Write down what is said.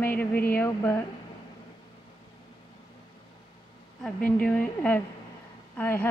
Made a video, but I have.